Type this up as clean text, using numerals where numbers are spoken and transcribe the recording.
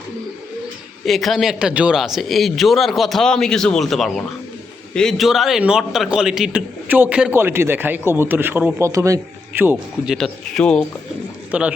এখানে একটা জোড়া আছে, এই জোড়ার কথাও আমি কিছু বলতে পারবো না। এই জোড়ার এই নটটার কোয়ালিটি, একটু চোখের কোয়ালিটি দেখাই। কবুতরের সর্বপ্রথমে চোখ, যেটা চোখ তোরা।